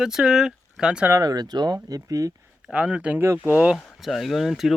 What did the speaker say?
끝을 관찰하라 그랬죠. 잎이 안을 당겼고, 자, 이거는 뒤로.